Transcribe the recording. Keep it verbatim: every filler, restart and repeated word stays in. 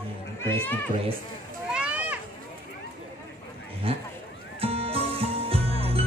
น้องเกรซน้องเกรซ นะฮะ